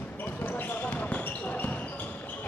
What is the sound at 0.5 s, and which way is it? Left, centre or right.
Basketball bounce, left.